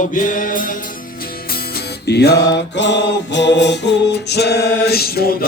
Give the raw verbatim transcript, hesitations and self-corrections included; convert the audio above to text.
Jako Bogu cześć mu.